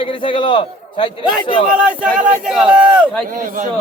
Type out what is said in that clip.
গেল 3700, 3700।